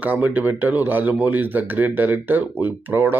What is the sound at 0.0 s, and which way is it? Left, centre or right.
Speech, right.